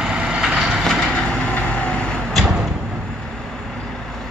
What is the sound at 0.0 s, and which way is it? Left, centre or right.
Vehicle, centre.